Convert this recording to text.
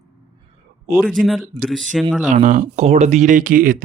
Original ദൃശ്യങ്ങളാണ് കോടതിയിലേക്ക്.